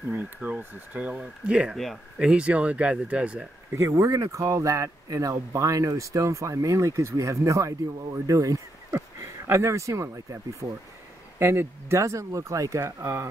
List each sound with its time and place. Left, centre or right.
0.1 s speech: right
3.7 s speech: right